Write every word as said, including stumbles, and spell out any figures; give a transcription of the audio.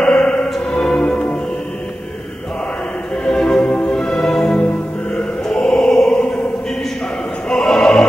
Be delighted. Behold, he shall come.